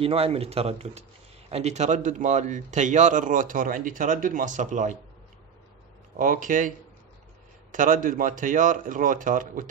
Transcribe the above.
نوعين من التردد، عندي تردد مال تيار ال rotor وعندي تردد مال supply. Okay، تردد مال تيار ال rotor.